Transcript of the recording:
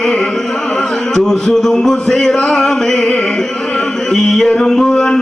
தூசுதும்பு சேராமே, எறும்பு.